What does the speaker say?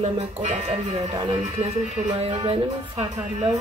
ለመቆጣጠር ይረዳናል። ምክንያቱም ቶሎ አይርበንም፣ fat አለው።